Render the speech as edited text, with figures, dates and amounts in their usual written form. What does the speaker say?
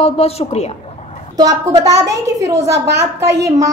बहुत बहुत शुक्रिया। तो आपको बता दें कि फिरोजाबाद का ये।